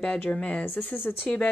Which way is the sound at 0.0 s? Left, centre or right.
Centre.